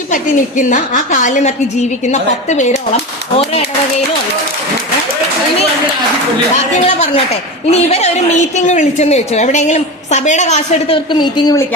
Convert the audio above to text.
പറ്റി നിൽക്കുന്ന ആ കാല് നക്കി ജീവിക്കുന്ന 10 പേരോളം ഓരോ ഇടവകയിലും ഉണ്ട്. ഇനി ബാക്കിങ്ങളെ പറഞ്ഞോട്ടെ. ഇനി ഇവരൊരു മീറ്റിംഗ് വിളിച്ചെന്ന് വെച്ചു, എവിടെയെങ്കിലും സഭയുടെ കാശെടുത്തവർക്ക് മീറ്റിംഗ് വിളിക്കാം.